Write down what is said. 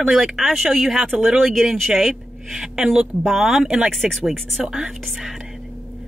Like, I show you how to literally get in shape and look bomb in like 6 weeks. So I've decided.